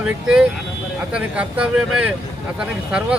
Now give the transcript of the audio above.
వ్యక్తి, అతని కర్తవ్యమే అతనికి సర్వ.